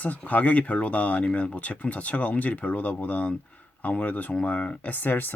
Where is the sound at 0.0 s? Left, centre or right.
Left.